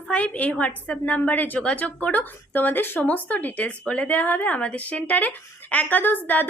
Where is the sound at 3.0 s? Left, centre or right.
Left.